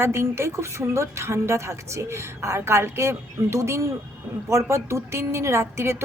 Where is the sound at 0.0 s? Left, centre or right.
Right.